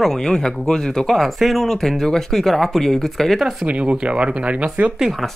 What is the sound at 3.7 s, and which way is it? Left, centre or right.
Speech, right.